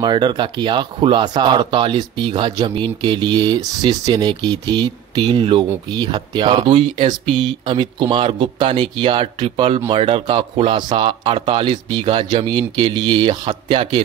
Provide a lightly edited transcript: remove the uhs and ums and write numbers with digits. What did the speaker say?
Murder का किया खुलासा। 48 बीघा जमीन के लिए शिष्य ने की थी 3 लोगों की हत्या। हरदोई एसपी अमित कुमार गुप्ता ने किया ट्रिपल मर्डर का खुलासा। 48 बीघा जमीन के लिए हत्या के